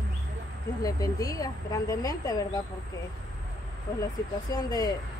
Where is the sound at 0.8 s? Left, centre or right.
Centre.